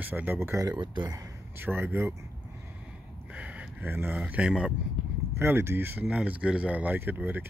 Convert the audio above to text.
So I double cut it with the Troy-Bilt and came up fairly decent. Not as good as I like it, but it